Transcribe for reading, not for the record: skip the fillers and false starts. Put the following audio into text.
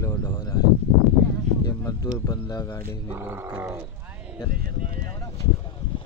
Load हो रहा है। ये मजदूर बंदा गाड़ी में लोड कर रहे हैं।